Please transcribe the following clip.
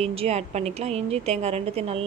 இஞ்சியும் ஆட் பண்ணிக்கலாம். இஞ்சி தேங்காய் ரெண்டுத்தையும் நல்லா